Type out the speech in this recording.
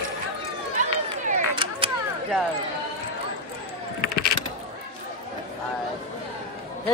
Go. Alright.